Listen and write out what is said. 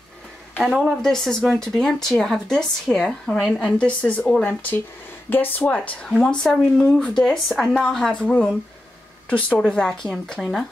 And all of this is going to be empty. I have this here, right? And this is all empty. Guess what? Once I remove this, I now have room to store the vacuum cleaner.